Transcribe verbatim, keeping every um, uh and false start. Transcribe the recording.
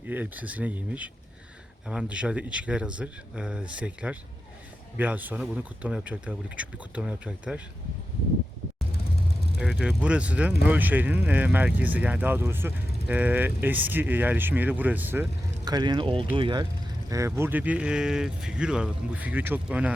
Elbisesine giymiş. Hemen dışarıda içkiler hazır. E, sekler. Biraz sonra bunu kutlama yapacaklar. Burada küçük bir kutlama yapacaklar. Evet, e, burası da Möll şehrinin e, merkezi. Yani daha doğrusu e, eski yerleşim yeri burası. Kalenin olduğu yer. E, burada bir e, figür var, bakın bu figür çok önemli.